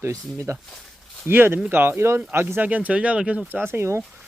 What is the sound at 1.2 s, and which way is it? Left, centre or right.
Speech, right.